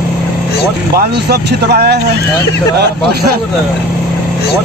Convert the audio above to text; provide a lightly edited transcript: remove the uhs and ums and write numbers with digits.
बाल सब छितराया है।